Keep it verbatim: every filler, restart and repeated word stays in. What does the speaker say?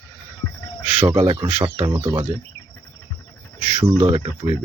সকাল এখন সাতটার মতো বাজে। সুন্দর একটা পরিবেশ।